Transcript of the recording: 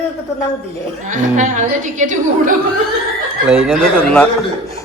തിന്നാൻ പറ്റില്ലേ? അതിന് ടിക്കറ്റ് കൂടും. പ്ലെയിനിന്ന് തിന്നാ.